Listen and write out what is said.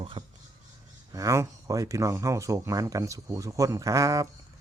ครับ เอาขอให้พี่น้องเฮาโศกหมานกันสุขูสุคนครับ